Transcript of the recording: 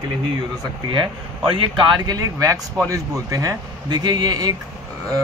के लिए ही यूज़ हो सकती है। और ये कार के लिए एक वैक्स पॉलिश बोलते हैं। देखिए ये एक